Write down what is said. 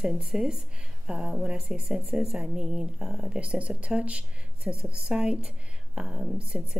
Senses. When I say senses, I mean their sense of touch, sense of sight, sense